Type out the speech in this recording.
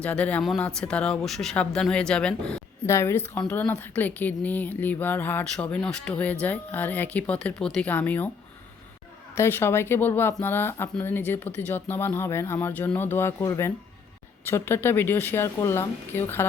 যাদের এমন আছে তারা অবশ্যই সাবধান হয়ে যাবেন। ডায়াবেটিস কন্ট্রোলে না থাকলে kidney, liver, heart সবই নষ্ট হয়ে যায়। আর একই পথের প্রতীক আমিও। তাই সবাইকে বলবো আপনারা আপনাদের নিজের প্রতি যত্নবান হবেন, আমার জন্য দোয়া করবেন। ছোট্ট একটা ভিডিও শেয়ার করলাম, কেউ খারাপ।